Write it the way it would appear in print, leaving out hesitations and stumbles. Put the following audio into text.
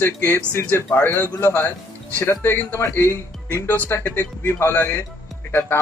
কেএফসির যে বার্গারগুলো হয় সেটার থেকে কিন্তু আমার এই ডিম টোস্টটা খেতে খুবই ভালো লাগে। এটা দাম।